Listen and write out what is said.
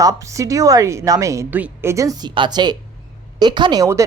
Subsidiary নামে দুই agency আছে। এখানে ওদের।